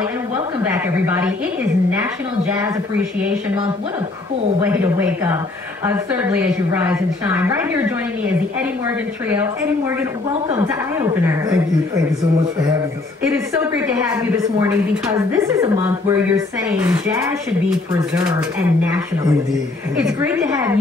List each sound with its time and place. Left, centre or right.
1.0 s speech: centre
5.9 s a woman's voice: centre
11.2 s speech: centre
16.8 s a woman's voice: centre
20.0 s speech: centre